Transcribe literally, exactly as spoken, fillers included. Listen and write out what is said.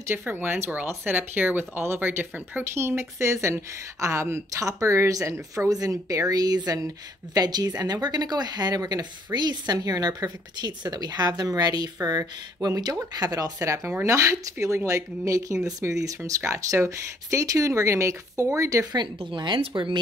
Different ones. We're all set up here with all of our different protein mixes and um, toppers and frozen berries and veggies. And then we're gonna go ahead and we're gonna freeze some here in our Perfect Petzzz so that we have them ready for when we don't have it all set up and we're not feeling like making the smoothies from scratch. So stay tuned. We're gonna make four different blends. We're